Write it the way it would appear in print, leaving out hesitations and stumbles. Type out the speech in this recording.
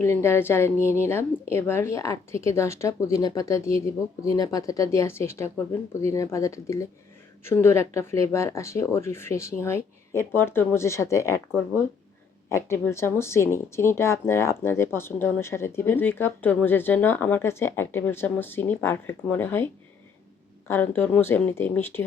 ব্লেন্ডারের জারে নিয়ে নিলাম। এবার 8 থেকে 10টা পুদিনা পাতা দিয়ে দিব। পুদিনা পাতাটা দেওয়ার চেষ্টা করবেন, পুদিনা পাতাটা দিলে সুন্দর একটা ফ্লেভার আসে ও রিফ্রেশিং হয়। এরপর তরমুজের সাথে অ্যাড করব 1 টেবিল চামচ চিনি। চিনিটা আপনারা আপনাদের পছন্দ অনুসারে দিবেন। 2 কাপ তরমুজের জন্য আমার কাছে 1 টেবিল চামচ চিনি পারফেক্ট মনে হয়, কারণ তরমুজ এমনিতেই মিষ্টি।